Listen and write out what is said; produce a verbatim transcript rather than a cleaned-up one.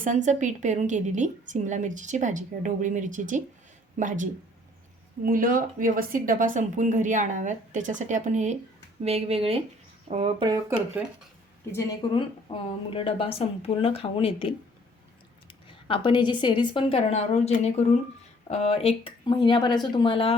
बेसनचं पीठ पेरून केलेली सिमला मिरचीची भाजी किंवा ढोबळी मिरचीची भाजी. मुलं व्यवस्थित डबा संपून घरी आणाव्यात त्याच्यासाठी आपण हे वेगवेगळे प्रयोग करतो आहे की जेणेकरून मुलं डबा संपूर्ण खाऊन येतील. आपण याची सेरीज पण करणार आहोत, जेणेकरून एक महिन्याभराचं तुम्हाला.